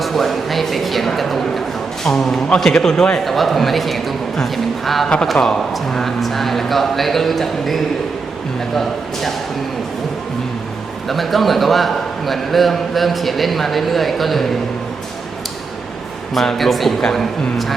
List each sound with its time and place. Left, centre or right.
0.0 s a man's voice: centre
3.2 s a man's voice: centre
5.0 s a man's voice: centre
11.1 s a man's voice: centre
16.3 s a man's voice: centre